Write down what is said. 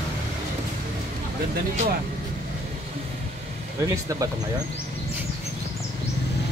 Ganda nito ah. Release na ba ito ngayon?